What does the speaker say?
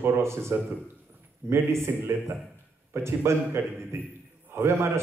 પોરોસિસ હતું, મેડિસિન લેતા, પછી બંધ કરી દીધી. હવે મારે.